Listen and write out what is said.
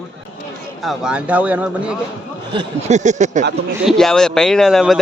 આ વાંઢા હોય એનો બની કે? આ તો મેં યા બધા પૈણાના બધા.